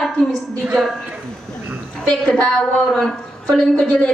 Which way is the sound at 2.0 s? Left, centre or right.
Centre.